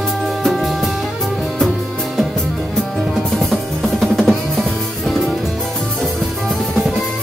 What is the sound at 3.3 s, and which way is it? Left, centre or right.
Music, centre.